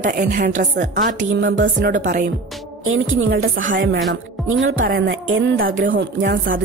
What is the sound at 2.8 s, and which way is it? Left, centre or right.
Speech, right.